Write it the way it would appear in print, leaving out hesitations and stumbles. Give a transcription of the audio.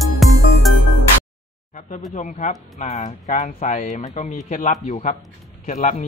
ครับท่านผู้ชมครับการใส่มันก็มีเคล็ดลับอยู่ครับเคล็ดลับนี้